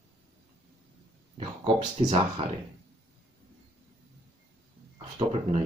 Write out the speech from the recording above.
Έχω κόψει τη ζάχαρη. Αυτό πρέπει να